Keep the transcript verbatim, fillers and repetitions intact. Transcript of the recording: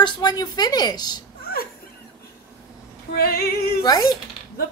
First one you finish. Praise. Right? The